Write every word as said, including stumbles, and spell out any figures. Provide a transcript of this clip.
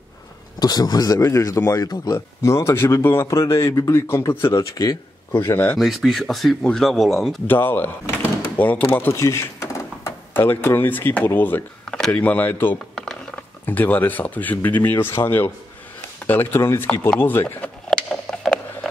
To jsem vůbec nevěděl, že to má i takhle. No, takže by byl na prodej, by byly komplet sedačky, kožené, nejspíš asi možná volant. Dále, ono to má totiž elektronický podvozek, který má na to devadesát, takže by kdyby někdo scháněl elektronický podvozek.